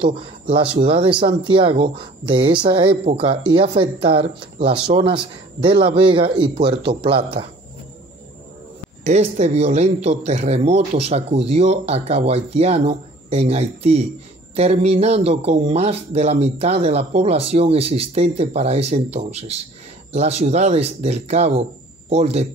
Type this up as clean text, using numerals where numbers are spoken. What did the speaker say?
La ciudad de Santiago de esa época y afectar las zonas de La Vega y Puerto Plata. Este violento terremoto sacudió a Cabo Haitiano en Haití, terminando con más de la mitad de la población existente para ese entonces. Las ciudades del Cabo, Port de